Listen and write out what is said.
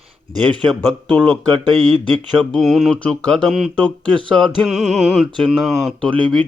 దేశభక్తులొక్కటై దీక్షబూనుచు కదం తొక్కి సాధించిన తొలి.